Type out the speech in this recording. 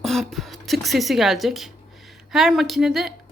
Hop, tık sesi gelecek. Her makinede.